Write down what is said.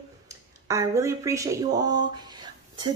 I really appreciate you all.